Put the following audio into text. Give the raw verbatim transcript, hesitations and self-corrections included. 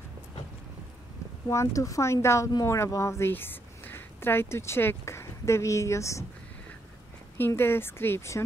Want to find out more about this, try to check the videos in the description.